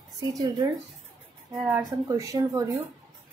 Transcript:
See children, there are some questions for you.